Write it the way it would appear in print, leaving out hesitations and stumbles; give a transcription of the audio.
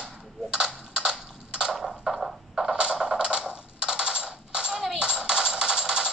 Enemy.